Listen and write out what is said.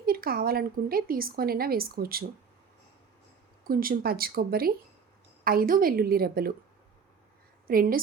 మీరు కావాలనుకుంటే తీసుకొనైనా వేసుకోవచ్చు. కొంచెం పచ్చి కొబ్బరి, 5 వెల్లుల్లి రెబ్బలు, 2.